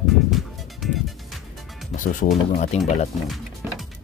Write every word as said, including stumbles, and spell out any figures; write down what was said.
Masusunog ang ating balat nun.